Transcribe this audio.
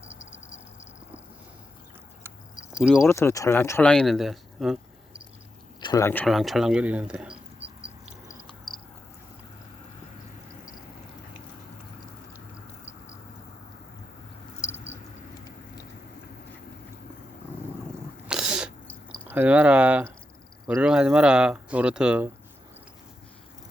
우리 요구르트는 촐랑촐랑 있는데, 어? 촐랑촐랑촐랑 거리는데. 하지 마라. 으르렁 하지 마라, 요구르트.